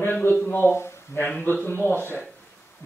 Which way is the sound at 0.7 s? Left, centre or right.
Left.